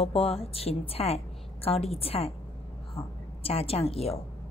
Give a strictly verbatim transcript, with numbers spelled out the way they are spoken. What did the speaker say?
萝卜、芹菜、高丽菜，好，加酱油。